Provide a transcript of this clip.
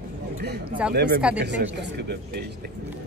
Zacusca de pește. Zacuscă de pește.